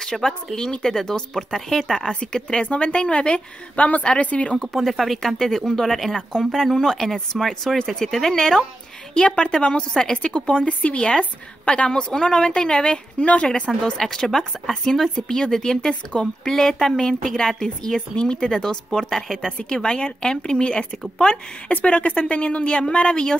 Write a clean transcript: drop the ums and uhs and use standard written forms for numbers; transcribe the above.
Extra bucks, límite de 2 por tarjeta, así que $3.99. Vamos a recibir un cupón del fabricante de $1 en la compra en uno en el Smart Source del 7 de enero. Y aparte vamos a usar este cupón de CVS. Pagamos $1.99, nos regresan 2 extra bucks, haciendo el cepillo de dientes completamente gratis y es límite de 2 por tarjeta. Así que vayan a imprimir este cupón. Espero que estén teniendo un día maravilloso.